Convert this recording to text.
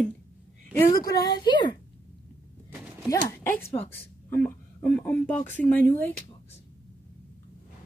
And look what I have here. Yeah, Xbox. I'm unboxing my new Xbox.